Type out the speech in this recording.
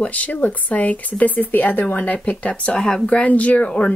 What she looks like. So this is the other one I picked up. So I have Grandeur or